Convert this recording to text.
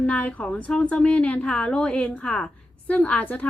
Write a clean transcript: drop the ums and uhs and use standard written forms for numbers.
นายของช่องเจ้าแม่แนนทาโร่เองค่ะ ซึ่งอาจจะท